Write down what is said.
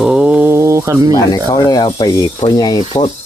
โอ้ คันมี บ้านนี้เขาเลยเอาไปอีก พ่อใหญ่พด